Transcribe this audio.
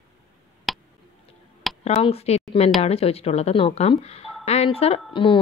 Wrong statement ആണ് ചോദിച്ചിട്ടുള്ളത്. നോക്കാം. ആൻസർ 3.